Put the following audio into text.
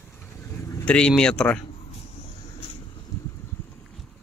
3 метра.